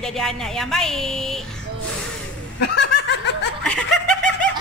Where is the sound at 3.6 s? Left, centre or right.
Centre.